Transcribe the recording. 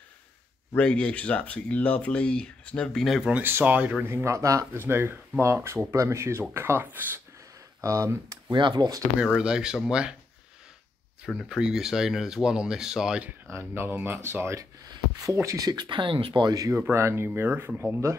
Radiator's absolutely lovely. It's never been over on its side or anything like that. There's no marks or blemishes or cuffs. We have lost a mirror though somewhere from the previous owner. There's one on this side and none on that side. £46 buys you a brand new mirror from Honda.